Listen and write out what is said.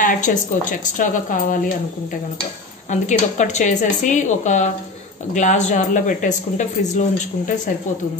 Add చేసుకోవచ్చు ఎక్స్ట్రాగా కావాలి అనుకుంటే కనుక. అందుకే ఇది ఒక్కటి చేసేసి ఒక గ్లాస్ జార్లో పెట్టేసుకుంటే ఫ్రిడ్జ్లో ఉంచుకుంటే సరిపోతుంది.